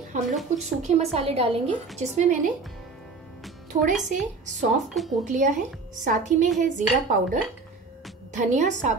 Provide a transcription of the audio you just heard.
हम लोग कुछ सूखे मसाले डालेंगे, जिसमें मैंने थोड़े से सौंफ को कूट लिया है, साथ ही में है ज़ीरा पाउडर, धनिया।